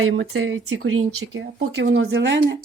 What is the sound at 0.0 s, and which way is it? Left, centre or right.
Speech, right.